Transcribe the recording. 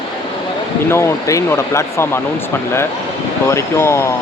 இன்னும் ட்ரெயினோட platform announce பண்ணல இப்போ வரைக்கும்.